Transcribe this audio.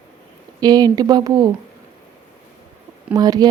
ఏంటి బాబు? మర్యాద.